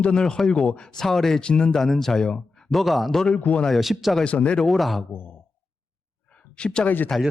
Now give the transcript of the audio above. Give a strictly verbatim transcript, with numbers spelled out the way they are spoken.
성전을 헐고 사흘에 짓는다는 자여, 너가 너를 구원하여 십자가에서 내려오라 하고. 십자가 이제 달렸.